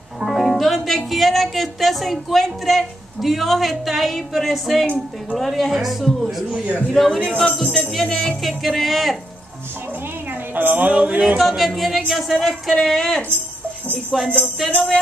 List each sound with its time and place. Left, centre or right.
0.2 s music: centre
4.9 s speech: centre
10.5 s speech: right
10.9 s music: right
11.3 s speech: centre
12.8 s speech: centre
14.1 s speech: centre
14.7 s music: left